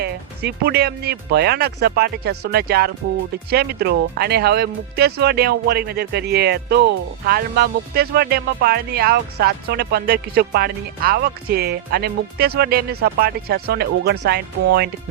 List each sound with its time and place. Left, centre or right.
0.0 s speech: right